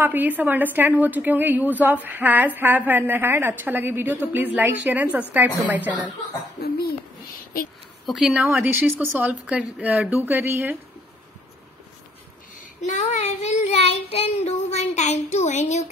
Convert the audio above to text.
आप ये सब अंडरस्टैंड हो चुके होंगे, use of has, have and had. अच्छा लगे वीडियो तो please like, share and subscribe to my channel. Okay, now Adishi इसको सॉल्व कर डू कर रही है। Now I will write and do one time too, and you.